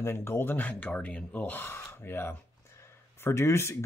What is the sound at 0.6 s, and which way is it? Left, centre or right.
Speech, centre.